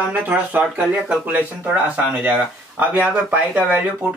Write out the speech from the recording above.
हमने थोड़ा शॉर्ट कर लिया, कैलकुलेशन थोड़ा आसान हो जाएगा। अब यहाँ पे पाई का वैल्यू पुट।